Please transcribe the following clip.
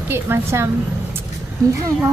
Sikit macam ni ha.